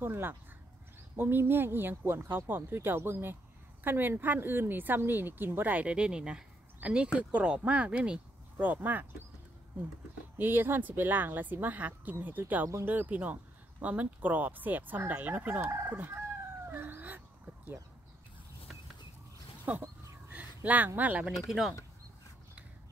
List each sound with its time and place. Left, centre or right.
0.0 s speech: right
10.3 s speech: right
15.7 s chicken: right
19.7 s speech: right
21.4 s speech: centre